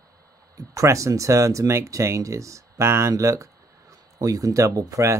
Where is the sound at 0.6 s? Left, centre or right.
Right.